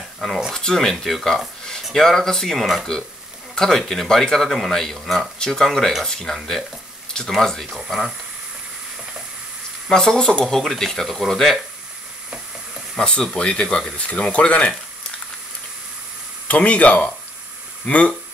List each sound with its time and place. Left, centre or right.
0.5 s speech: centre
7.8 s speech: centre
9.8 s speech: centre
13.0 s speech: centre
16.4 s speech: left